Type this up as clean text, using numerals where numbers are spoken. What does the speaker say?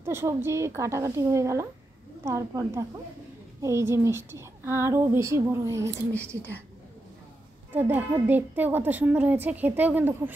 তো সবজি কাটাকাটি হয়ে গেল। তারপর দেখো এই যে মিষ্টি, আরও বেশি বড় হয়ে গেছে মিষ্টিটা। তো দেখো দেখতেও কত সুন্দর হয়েছে, খেতেও কিন্তু খুব।